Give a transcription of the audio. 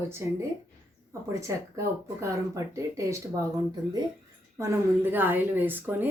వచ్చండి. అప్పుడు చక్కగా ఉప్పు కారం పట్టి టేస్ట్ బాగుంటుంది. మనం ముందుగా ఆయిల్ వేసుకొని.